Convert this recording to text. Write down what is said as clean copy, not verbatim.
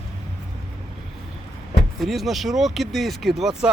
Різноширокі диски 20.